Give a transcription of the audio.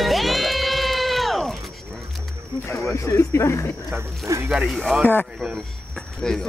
Like what type of thing? You gotta eat all that right there. Hey,